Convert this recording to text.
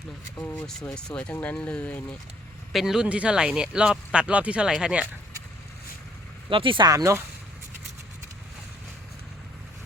โอ้สวยๆทั้งนั้นเลยเนี่ย เป็นรุ่นที่เท่าไหร่เนี่ย รอบตัดรอบที่เท่าไหร่คะเนี่ย รอบที่3เนาะ